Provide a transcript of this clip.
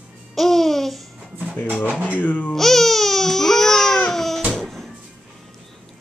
I love you.